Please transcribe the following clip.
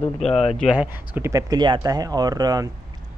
जो है Scooty Pep के लिए आता है और।